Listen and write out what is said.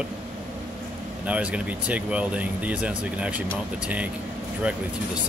And now he's going to be TIG welding these ends so we can actually mount the tank directly through the